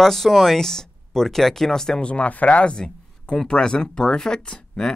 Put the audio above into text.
Ações, porque aqui nós temos uma frase com present perfect, né?